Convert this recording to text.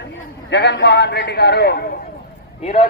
జగన్మోహన్ రెడ్డి గారు ఈరోజు.